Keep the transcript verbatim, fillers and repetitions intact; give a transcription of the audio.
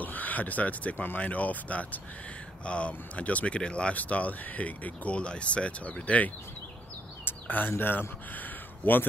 I decided to take my mind off that um, and just make it a lifestyle, a, a goal I set every day. And um, one thing.